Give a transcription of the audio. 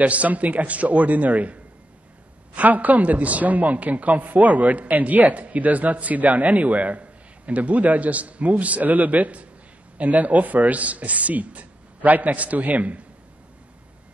There's something extraordinary. How come that this young monk can come forward and yet he does not sit down anywhere? And the Buddha just moves a little bit and then offers a seat right next to him.